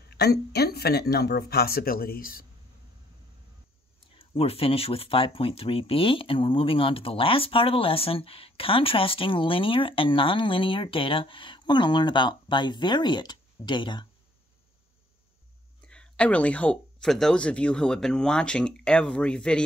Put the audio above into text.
An infinite number of possibilities. We're finished with 5.3b, and we're moving on to the last part of the lesson, contrasting linear and nonlinear data. We're going to learn about bivariate data. I really hope for those of you who have been watching every video